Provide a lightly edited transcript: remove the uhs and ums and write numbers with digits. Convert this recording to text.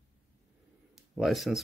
License